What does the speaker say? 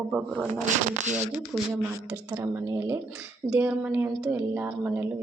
ಒಬ್ಬೊಬ್ಬರು ಒಂದೊಂದು ರೀತಿಯಾಗಿ ಪೂಜೆ ಮಾಡ್ತಿರ್ತಾರೆ ಮನೆಯಲ್ಲಿ. ದೇವ್ರ ಮನೆ ಅಂತೂ ಎಲ್ಲರ ಮನೆಯಲ್ಲೂ.